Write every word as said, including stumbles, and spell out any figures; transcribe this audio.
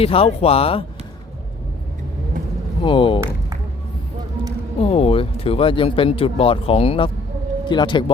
ที่เท้าขวา โอ้ โอ้โหถือว่ายังเป็นจุดบอดของนักกีฬาเทคบอล